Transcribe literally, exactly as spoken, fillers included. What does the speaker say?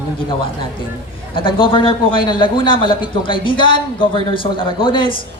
Yung ginawa natin. At ang governor po ngayon ng Laguna, malapit kong kaibigan, Governor Sol Aragones.